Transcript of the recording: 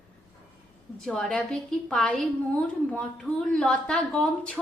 জড়াবে কি পায়ে মোর মটর লতা গম।